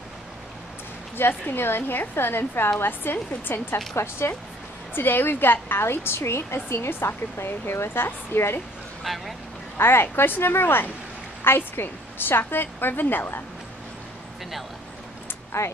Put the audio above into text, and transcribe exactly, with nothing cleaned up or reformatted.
Jessica Newland here, filling in for Al Weston for ten Tough Questions. Today we've got Allie Treat, a senior soccer player, here with us. You ready? I'm ready. All right, question number one. Ice cream, chocolate or vanilla? Vanilla. All right.